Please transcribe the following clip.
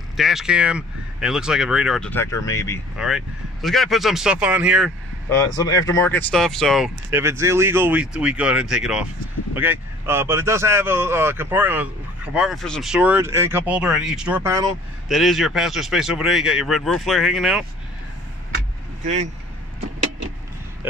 Dash cam, and it looks like a radar detector maybe. All right, so this guy put some stuff on here, some aftermarket stuff. So if it's illegal, we go ahead and take it off. Okay, but it does have a compartment for some storage and cup holder on each door panel. That is your passenger space over there. You got your red roof flare hanging out. Okay.